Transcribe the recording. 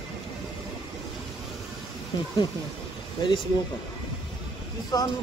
Very smooth. This one.